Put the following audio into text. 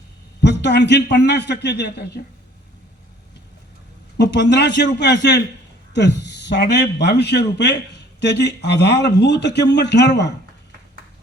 फक्त आणखीन 50% द्या त्याच्या. मग 1500 रुपये असेल तर 2250 रुपये त्याची आधारभूत किंमत ठरवा.